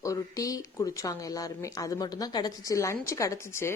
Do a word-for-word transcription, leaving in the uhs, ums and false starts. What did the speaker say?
ஒரு டீ குடிச்சாங்க எல்லாருமே. அது மட்டும் தான் கிடச்சிச்சு. லஞ்ச் கிடச்சிச்சு.